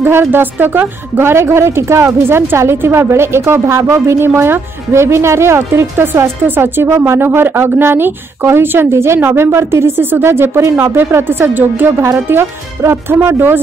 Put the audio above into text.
ଘର ଦସ୍ତକ ଘରେ ଘରେ ଟିକା ଅଭିଯାନ ଚାଲିଥିବା ବେଳେ ଏକ ଭାବ ବିନିମୟ ୱେବିନାରରେ ଅତିରିକ୍ତ ସ୍ୱାସ୍ଥ୍ୟ ସଚିବ ମନୋହର ଅଗ୍ନାନୀ କହିଛନ୍ତି ଯେ ନଭେମ୍ବର 30 ସୁଦ୍ଧା ଯେପରି 90% ଯୋଗ୍ୟ ଭାରତୀୟ ପ୍ରଥମ ଡୋଜ୍।